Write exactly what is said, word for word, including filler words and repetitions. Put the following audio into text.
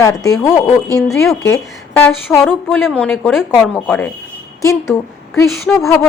তার দেহ ও ইন্দ্রিয়কে তার স্বরূপ বলে মনে করে কর্ম করে, কিন্তু কৃষ্ণ ভাবনা।